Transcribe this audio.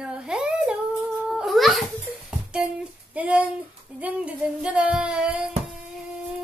Hello. Dun, dun, dun, dun, dun, dun.